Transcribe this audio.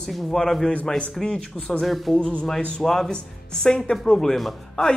Consigo voar aviões mais críticos, fazer pousos mais suaves, sem ter problema. Aí